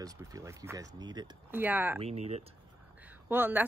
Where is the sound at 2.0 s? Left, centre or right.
Centre.